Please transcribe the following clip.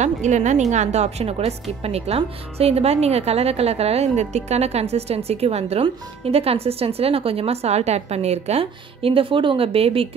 இல்லைன்னா நீங்கள் அந்த ஆப்ஷனை கூட ஸ்கிப் பண்ணிக்கலாம். ஸோ இந்த மாதிரி நீங்கள் கலர கலர கலர இந்த திக்கான கன்சிஸ்டன்சிக்கு வந்துடும். இந்த கன்சிஸ்டன்சியில் நான் கொஞ்சமாக சால்ட் ஆட் பண்ணியிருக்கேன். இந்த ஃபுட் உங்கள் பேபிக்கு.